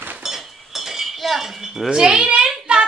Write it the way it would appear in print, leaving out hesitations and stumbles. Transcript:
Look. Hey. Jaden.